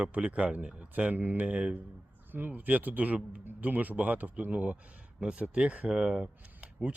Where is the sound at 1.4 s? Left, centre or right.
Right.